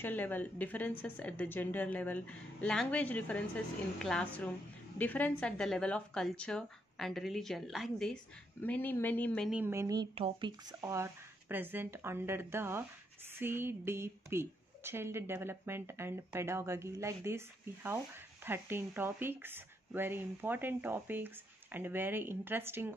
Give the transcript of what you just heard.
Level, differences at the gender level, language differences in classroom, difference at the level of culture and religion. Like this, many, many, many, many topics are present under the CDP, child development and pedagogy. Like this, we have 13 topics, very important topics and very interesting.